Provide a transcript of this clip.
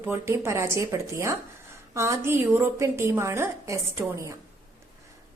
Football team പരാജയപ്പെടുത്തിയ ആദ്യ European ടീമാണ് എസ്റ്റോണിയ.